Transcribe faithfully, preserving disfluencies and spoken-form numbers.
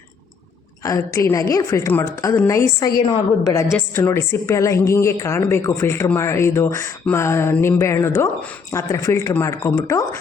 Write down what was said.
ಕ್ಲೀನಾಗಿ ಫಿಲ್ಟ್ರ್ ಮಾಡಿ, ಅದು ನೈಸಾಗಿ ಏನೂ ಆಗೋದು ಬೇಡ. ಜಸ್ಟ್ ನೋಡಿ, ಸಿಪ್ಪೆ ಎಲ್ಲ ಹಿಂಗೆ ಹಿಂಗೆ ಕಾಣಬೇಕು ಫಿಲ್ಟ್ರ್ ಮಾ ಇದು ಮ ನಿಂಬೆಹಣ್ಣದು. ಆ ಥರ ಫಿಲ್ಟ್ರ್ ಮಾಡ್ಕೊಂಬಿಟ್ಟು.